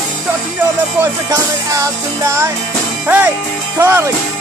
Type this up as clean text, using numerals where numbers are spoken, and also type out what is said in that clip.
Don't you know the boys are coming out tonight? Hey, Carly!